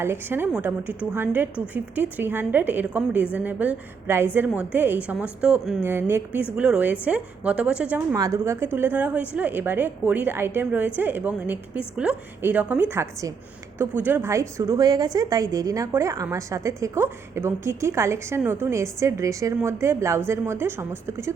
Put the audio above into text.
কালেকশানে মোটামুটি 200, 250, 300 এরকম রিজনেবল প্রাইসের মধ্যে এই সমস্ত নেক পিসগুলো রয়েছে। গত বছর যেমন মা দুর্গাকে তুলে ধরা হয়েছিল, এবারে কড়ির আইটেম রয়েছে এবং নেক পিসগুলো এইরকমই থাকছে। তো পুজোর ভাইব শুরু হয়ে গেছে, তাই দেরি না করে আমার সাথে থেকো এবং কী কী কালেকশান নতুন এসছে ড্রেসের মধ্যে, ব্লাউজের মধ্যে, সমস্ত কিছু।